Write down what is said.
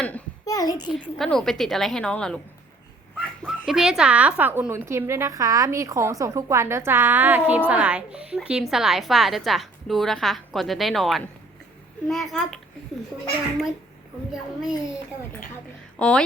แม่เลยติด ก็หนูไปติดอะไรให้น้องล่ะลูก พี่ๆจ๋าฝากอุดหนุนครีมด้วยนะคะ มีของส่งทุกวันเด้อจ้าครีมสลาย ครีมสลายฝ้าเด้อจ้ะดูนะคะ ก่อนจะได้นอน แม่ครับ ผมยังไม่สวัสดีครับ โอ้ย